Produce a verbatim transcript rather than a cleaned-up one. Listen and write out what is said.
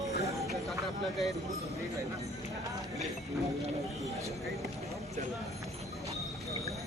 आपला काय.